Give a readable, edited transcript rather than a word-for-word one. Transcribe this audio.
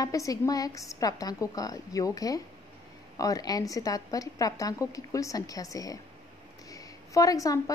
यहाँ पे sigma x प्राप्तांकों का योग है और एन से तात्पर्य प्राप्तांकों की कुल संख्या से है। For example,